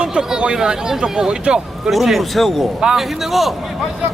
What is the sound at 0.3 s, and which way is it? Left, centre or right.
Speech, centre.